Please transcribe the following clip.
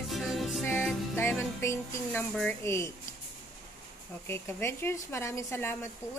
Sunset Diamond Painting number 8. Okay, Ka-Ventures, maraming salamat po.